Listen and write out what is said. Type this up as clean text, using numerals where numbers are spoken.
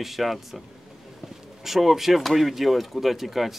Перемещаться. Что вообще в бою делать, куда тікать.